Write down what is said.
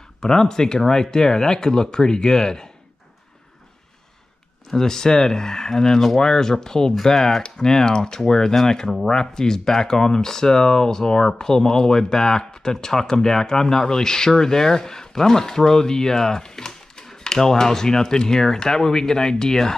But I'm thinking right there, that could look pretty good. As I said, and then the wires are pulled back now to where then I can wrap these back on themselves or pull them all the way back to tuck them back. I'm not really sure there, but I'm gonna throw the bell housing up in here. That way we can get an idea.